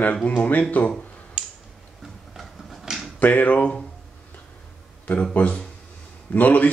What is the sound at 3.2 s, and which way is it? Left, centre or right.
Speech, left.